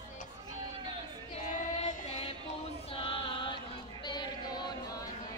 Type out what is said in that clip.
Espinas que te punzaron, perdónanos.